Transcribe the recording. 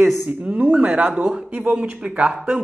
esse numerador e vou multiplicar também.